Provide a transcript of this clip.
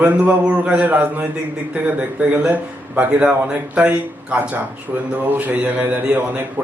শুভেন্দুবাবুর কাছে রাজনৈতিক দিক থেকে দেখতে গেলে বাকিরা অনেকটাই কাঁচা। শুভেন্দুবাবু সেই জায়গায় দাঁড়িয়ে অনেক।